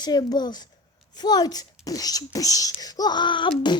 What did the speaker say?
Boss. Fight.